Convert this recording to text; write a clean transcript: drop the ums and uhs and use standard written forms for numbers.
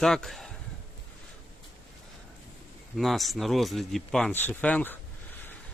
Так, у нас на розгляді пан Шифенг.